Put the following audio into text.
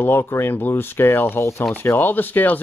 Locrian blues scale, whole tone scale, all the scales